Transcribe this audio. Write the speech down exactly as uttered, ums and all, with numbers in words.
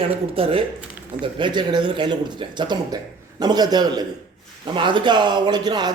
எனக்கு கொடுத்தாரு. அந்த பேச்சே கிடையாதுன்னு கையில் கொடுத்துட்டேன். சத்தம் விட்டேன். நமக்கு அது தேவையில்லை. அது நம்ம அதுக்காக உழைக்கிறோம்.